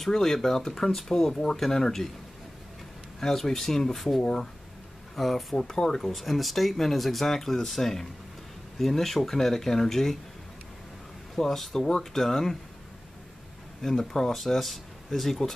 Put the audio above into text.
It's really about the principle of work and energy, as we've seen before for particles. And the statement is exactly the same. The initial kinetic energy plus the work done in the process is equal to